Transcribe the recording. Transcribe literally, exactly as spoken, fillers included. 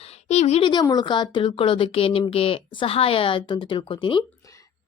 ಈ ವಿಡಿಯೋದ ಮೂಲಕ ತಿಳ್ಕೊಳ್ಳೋದಕ್ಕೆ ನಿಮಗೆ ಸಹಾಯ ಆಯಿತು ಅಂತ ತಿಳ್ಕೊತೀನಿ.